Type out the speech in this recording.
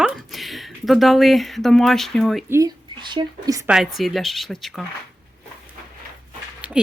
Додали домашнього і ще і спеції для шашличка.